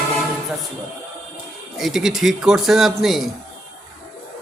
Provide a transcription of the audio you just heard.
কোনো ইচ্ছা ছিল না। এটা কি ঠিক করছেন আপনি?